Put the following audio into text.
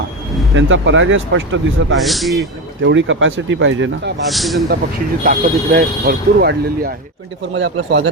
त्यांचा पराजय स्पष्ट दिसत आहे की तेवढी कपॅसिटी पाहिजे ना. भारतीय जनता पक्षाची ताकद इकडे भरपूर वाढलेली आहे. 24मध्ये आपलं स्वागत.